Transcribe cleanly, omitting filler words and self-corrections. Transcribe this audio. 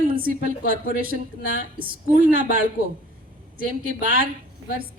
Municipal કોર્પોરેશનના સ્કૂલના બાળકો, જેમ કે 12 વર્ષ.